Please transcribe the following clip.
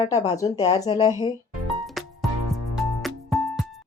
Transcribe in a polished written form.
पराठा भाजून तयार झाला आहे.